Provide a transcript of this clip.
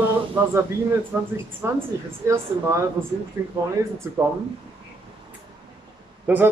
War Sabine 2020 das erste Mal versucht, in Grauen Esel zu kommen. Das hat